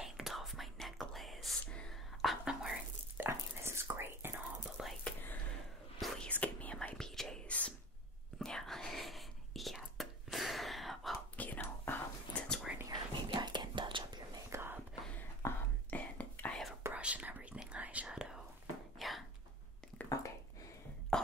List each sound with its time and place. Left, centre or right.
0.0 s whispering: centre
12.4 s whispering: centre
15.1 s whispering: centre
18.9 s a sound: centre
21.1 s whispering: centre